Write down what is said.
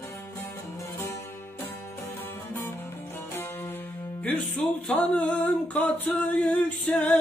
Pir sultanım katı yüksek.